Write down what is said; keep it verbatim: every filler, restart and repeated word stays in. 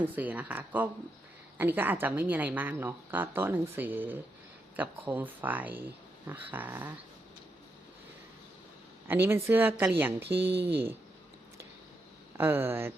หนังสือนะคะ ก็ อันนี้ก็อาจจะไม่มีอะไรมากเนาะก็โต๊ะหนังสือกับโคมไฟนะคะ อันนี้เป็นเสื้อกะเหรี่ยงที่ เอ่อ